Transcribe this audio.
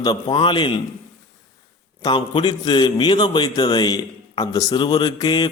அந்த பாலில் தாம் குடித்து மீதம் வைத்ததை அந்த சிறுவருக்கே.